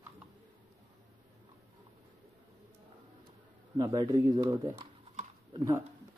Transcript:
ना बैटरी की ज़रूरत है ना।